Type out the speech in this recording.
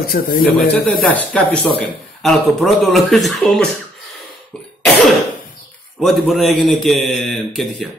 Με φαλτσέτα, εντάξει, κάποιος το έκανε. Αλλά το πρώτο νομίζω όμως ότι μπορεί να έγινε και τυχαία.